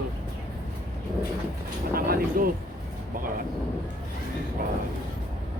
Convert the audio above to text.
Kasama linggo. Baka.